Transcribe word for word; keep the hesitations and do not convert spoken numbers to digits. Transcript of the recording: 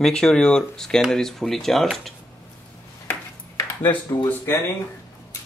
Make sure your scanner is fully charged. Let's do a scanning.